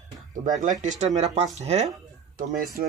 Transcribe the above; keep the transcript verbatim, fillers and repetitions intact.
तो backlight tester मेरा पास है, तो मैं इसमें।